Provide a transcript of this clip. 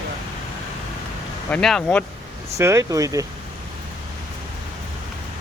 มันยามหดเสยตุยติ